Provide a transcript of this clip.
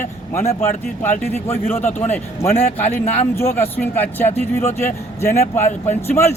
મને પાર્ટીથી કોઈ વિરોધ હતો નહીં. મને ખાલી નામ જો અશ્વિન કાછિયાથી જ વિરોધ છે, જેને પંચમહાલ.